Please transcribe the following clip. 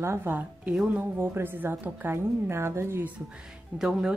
Lavar. Eu não vou precisar tocar em nada disso. Então, o meu